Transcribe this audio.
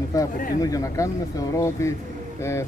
Από κοινού για να κάνουμε, θεωρώ ότι.